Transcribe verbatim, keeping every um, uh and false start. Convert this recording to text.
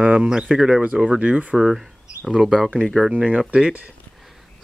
Um, I figured I was overdue for a little balcony gardening update.